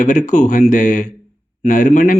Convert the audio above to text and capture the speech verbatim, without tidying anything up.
எவருக்கு உகந்த நறுமணம்?